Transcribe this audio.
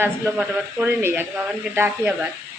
কাজগুলো ফটাফট করে নেই, আগে বাবানকে ডাকি আবার।